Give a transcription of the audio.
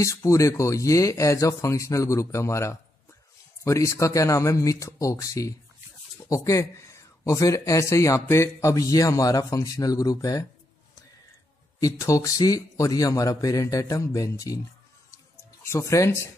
इस पूरे को ये as a functional group है हमारा, और इसका क्या नाम है, मिथऑक्सी। ओके, और फिर ऐसे ही यहाँ पे अब ये हमारा फंक्शनल ग्रुप है इथोक्सी, और ये हमारा parent atom benzene. So friends,